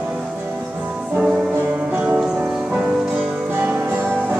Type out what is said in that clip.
(no speech)